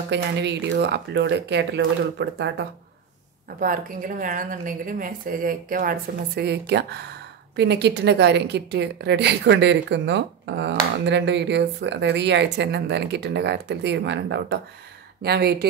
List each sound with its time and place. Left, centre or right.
0.1 s a woman's voice: right
3.5 s a woman's voice: right